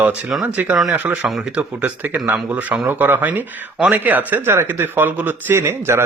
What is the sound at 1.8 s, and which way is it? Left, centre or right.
Speech, right.